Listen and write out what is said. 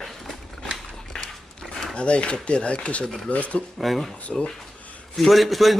هذا ال capteur هكا شد بلاصتو. أيوه. نغسلوه. تولي.